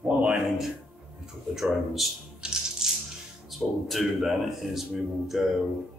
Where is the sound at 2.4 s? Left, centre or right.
Centre.